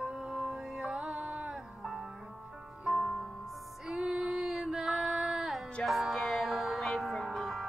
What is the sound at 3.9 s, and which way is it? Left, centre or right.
Female singing, centre.